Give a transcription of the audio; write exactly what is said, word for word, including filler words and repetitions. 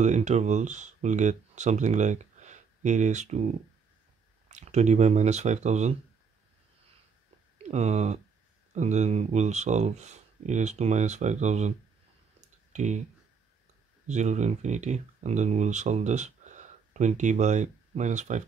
The intervals, we'll get something like e raised to twenty by minus five thousand, uh, and then we'll solve e raised to minus five thousand t zero to infinity, and then we'll solve this twenty by minus five.